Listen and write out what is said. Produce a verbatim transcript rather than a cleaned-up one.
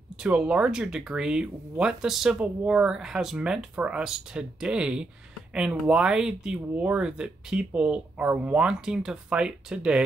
To a larger degree, what the Civil War has meant for us today and why the war that people are wanting to fight today.